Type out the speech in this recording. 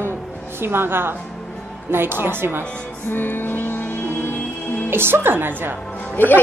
暇がない気がします。一緒かな、じゃあ。いや。